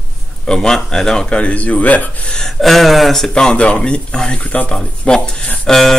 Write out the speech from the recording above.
Au moins, elle a encore les yeux ouverts. C'est pas endormi en m'écoutant parler. Bon.